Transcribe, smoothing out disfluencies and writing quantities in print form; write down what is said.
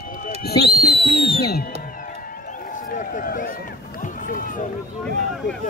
Hisob kitob qilingizlar.